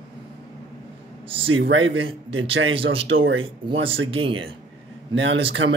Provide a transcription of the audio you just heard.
See, Raven then changed her story once again. Now it's coming.